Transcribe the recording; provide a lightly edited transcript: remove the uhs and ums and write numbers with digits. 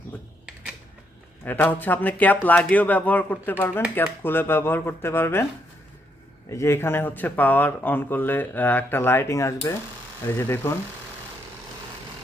এটা হচ্ছে আপনি ক্যাপ লাগিয়েও ব্যবহার করতে পারবেন, ক্যাপ খুলে ব্যবহার করতে পারবেন। এই যে এখানে হচ্ছে পাওয়ার অন করলে একটা লাইটিং আসবে, এই যে দেখুন।